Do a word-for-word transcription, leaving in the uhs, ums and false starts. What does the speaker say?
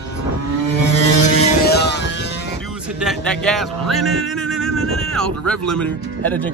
Uh, dudes hit that, that gas, oh, the rev limiter, head engine.